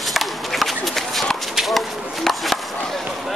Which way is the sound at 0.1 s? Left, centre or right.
Centre.